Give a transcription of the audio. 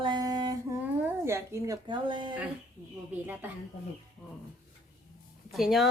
เลยอยากกินกับเขาเลย อ่ะโมบีแล้วไป เขียนย่อ.